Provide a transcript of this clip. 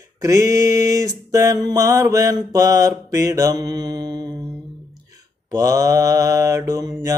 ക്രിസ്തൻ മാർവൻ പാർപ്പിടം. പാടും.